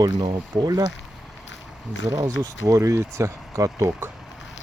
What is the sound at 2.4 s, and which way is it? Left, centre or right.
Speech, right.